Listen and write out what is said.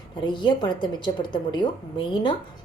நிறைய பணத்தை மிச்சப்படுத்த முடியும். மெயினாக.